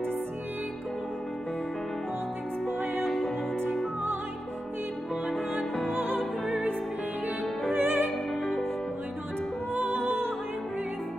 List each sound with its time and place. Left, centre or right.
2.8 s music: centre
5.3 s music: centre
5.9 s music: right
7.7 s music: right
9.8 s music: right